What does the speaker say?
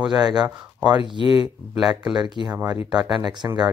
हो जाएगा। और ये ब्लैक कलर की हमारी टाटा नेक्सन गाड़ी।